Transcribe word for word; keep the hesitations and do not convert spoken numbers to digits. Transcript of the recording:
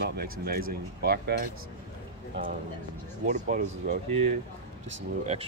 Makes amazing bike bags, um, water bottles as well here, just some little extra.